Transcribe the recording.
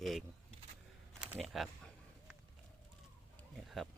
เอง เนี่ยครับ เนี่ยครับ